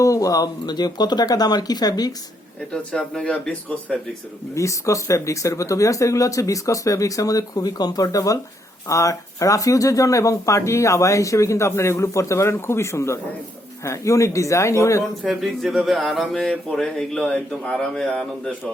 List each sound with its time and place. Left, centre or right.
0.0 s speech: left
2.7 s speech: centre
4.5 s speech: left
15.3 s speech: centre